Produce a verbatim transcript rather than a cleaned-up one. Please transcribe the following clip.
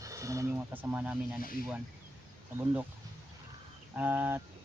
Sino man yung mga kasama namin na naiwan sa bundok. At